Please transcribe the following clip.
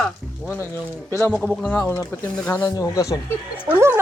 Wala yung pila mo kabuk na nga na pitim naghanan yung hugason. Unom.